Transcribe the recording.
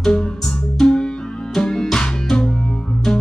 (no speech)